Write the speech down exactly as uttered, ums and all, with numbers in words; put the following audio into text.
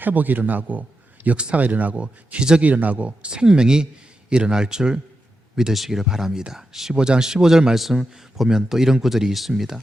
회복이 일어나고 역사가 일어나고 기적이 일어나고 생명이 일어날 줄 믿으시기를 바랍니다. 십오 장 십오 절 말씀 보면 또 이런 구절이 있습니다.